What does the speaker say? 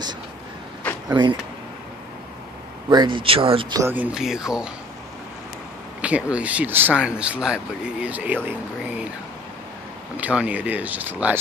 I mean, ready to charge plug-in vehicle. Can't really see the sign in this light, but it is alien green. I'm telling you, it is. Just the light.